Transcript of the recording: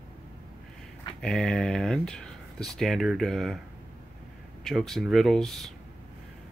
And the standard jokes and riddles.